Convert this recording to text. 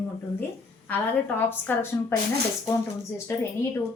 ఉంటుంది. అలాగే tops collection పైన డిస్కౌంట్ ఉంది sister. Any two.